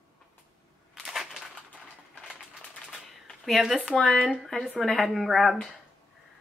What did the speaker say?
We have this one. I just went ahead and grabbed